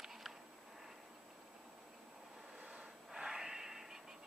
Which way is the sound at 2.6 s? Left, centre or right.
Right.